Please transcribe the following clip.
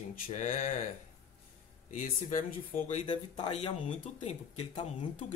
Gente, esse verme de fogo aí deve estar aí há muito tempo, porque ele tá muito